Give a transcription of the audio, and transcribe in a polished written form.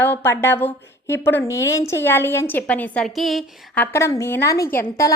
పడ్డావు, ఇప్పుడు నేనేం చెయ్యాలి అని చెప్పనేసరికి అక్కడ మీనాని ఎంతలా.